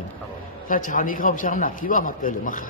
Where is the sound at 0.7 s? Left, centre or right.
Left.